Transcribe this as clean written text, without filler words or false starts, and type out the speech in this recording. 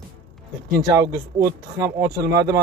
2 avgust o'tdi ham ochilmadi.